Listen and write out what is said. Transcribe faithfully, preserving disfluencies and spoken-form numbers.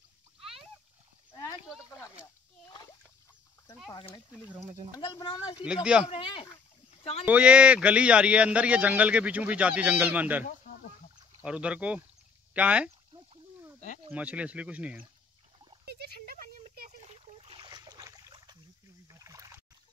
चल पागल है, क्यों लिख रहा हूँ मैं? जंगल बनाना इसलिए लिख दिया। तो ये गली जा रही है अंदर, ये जंगल के बीचों बीच जाती है जंगल में अंदर। और उधर को क्या है? मछली असली कुछ नहीं है। ठंडा पानी मिट्टी ऐसे।